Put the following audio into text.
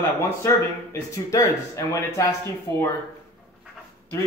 That one serving is 2/3, and when it's asking for 3